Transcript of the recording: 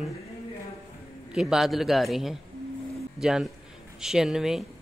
के बाद लगा रहे हैं। 96।